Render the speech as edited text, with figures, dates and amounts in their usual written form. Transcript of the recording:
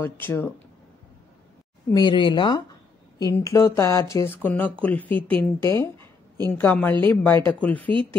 మీరు ఇలా ఇంట్లో తయారు చేసుకున్న కుల్ఫీ తింటే ఇంకా మళ్ళీ బయట కుల్ఫీ.